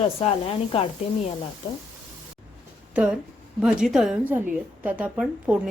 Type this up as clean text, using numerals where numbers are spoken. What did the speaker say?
असा आला आणि काढते मी याला आता. तर भजी तळून झाली आहेत, त्यात आपण फोडणी.